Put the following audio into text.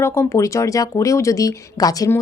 রকম পরিচর্যা করেও যদি গাছের।